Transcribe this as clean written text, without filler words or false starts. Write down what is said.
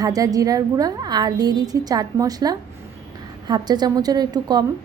ভাজা জিরার গুঁড়া, আর দিয়ে দিচ্ছি চাট মশলা হাফ চা চামচেরও একটু কম।